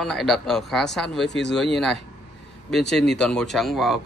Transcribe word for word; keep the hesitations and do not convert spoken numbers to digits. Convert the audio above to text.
Nó lại đặt ở khá sát với phía dưới như này. Bên trên thì toàn màu trắng và.